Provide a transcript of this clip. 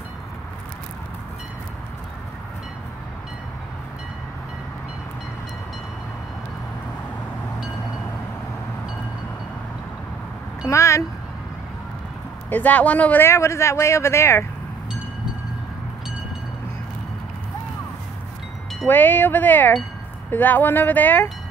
Come on. Is that one over there? What is that way over there? Way over there. Is that one over there?